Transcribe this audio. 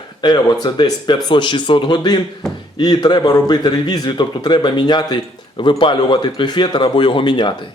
Evo це десь 500-600 годин, і треба робити ревізію, тобто треба міняти, випалювати той фетр або його міняти.